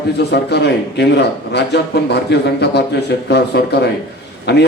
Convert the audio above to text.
पार्टीचं सरकार आहे केंद्रात, राज्यात पण भारतीय जनता पार्टीचं सरकार आहे आणि.